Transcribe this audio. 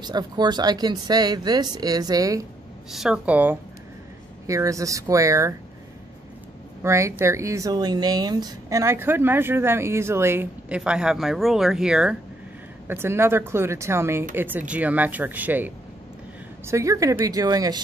Of course, I can say this is a circle. Here is a square, right? They're easily named, and I could measure them easily if I have my ruler here. That's another clue to tell me it's a geometric shape. So you're going to be doing a